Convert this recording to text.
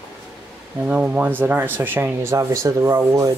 And the ones that aren't so shiny is obviously the raw wood.